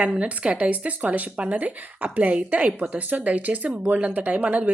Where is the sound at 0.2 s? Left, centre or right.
Right.